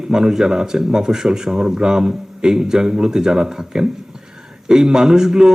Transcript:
মানুষ যারা আছেন, মফস্বল শহর, গ্রাম, এই জায়গাগুলোতে যারা থাকেন, এই মানুষগুলো।